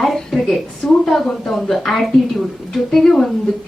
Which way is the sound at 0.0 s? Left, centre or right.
Centre.